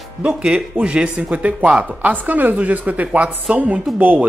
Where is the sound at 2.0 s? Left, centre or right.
Right.